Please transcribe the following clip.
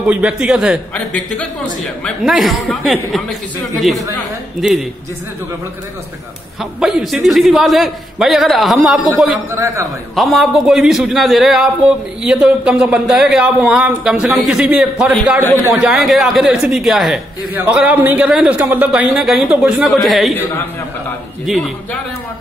कोई व्यक्तिगत है? अरे व्यक्तिगत कौन सी है? मैं नहीं। हमने किसी जी जी जी, जिसने जो गड़बड़ करेगा उस पर कार्रवाई। हाँ भाई, सीधी सीधी बात है भाई, अगर हम आपको कोई भी सूचना दे रहे हैं, आपको ये तो कम से कम बनता है कि आप वहाँ कम से कम किसी भी एक फॉरेस्ट गार्ड को पहुंचाएंगे आखिर स्थिति क्या है। अगर आप नहीं कर रहे हैं तो इसका मतलब कहीं ना कहीं तो कुछ ना कुछ है ही। जी जी।